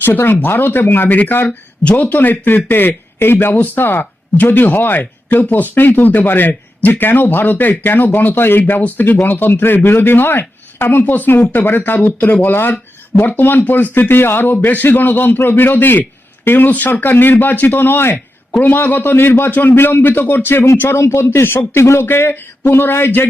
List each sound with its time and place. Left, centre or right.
0.0 s speech: left
1.5 s speech: left